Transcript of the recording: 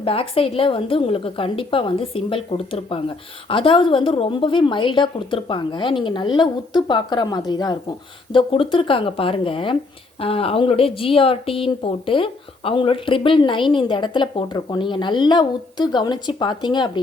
Back சைடில் வந்து உங்களுக்கு கண்டிப்பாக வந்து சிம்பல் கொடுத்துருப்பாங்க. அதாவது வந்து ரொம்பவே மைல்டாக கொடுத்துருப்பாங்க. நீங்கள் நல்லா உத்து பார்க்குற மாதிரி தான் இருக்கும். இதோ கொடுத்துருக்காங்க பாருங்கள். அவங்களுடைய ஜிஆர்டின்னு போட்டு அவங்களோட 999 இந்த இடத்துல போட்டிருக்கோம். நீங்கள் நல்லா உத்து கவனித்து பார்த்தீங்க.